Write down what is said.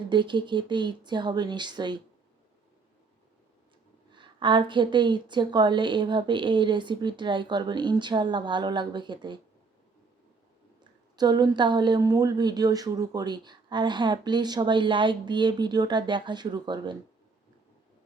দেখে খেতে ইচ্ছে হবে নিশ্চয়ই। আর খেতে ইচ্ছে করলে এভাবে এই রেসিপি ট্রাই করবেন, ইনশাআল্লাহ ভালো লাগবে খেতে। চলুন তাহলে মূল ভিডিও শুরু করি। আর হ্যাঁ, প্লিজ সবাই লাইক দিয়ে ভিডিওটা দেখা শুরু করবেন।